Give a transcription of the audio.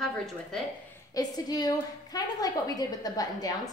Coverage with it is to do kind of like what we did with the button down.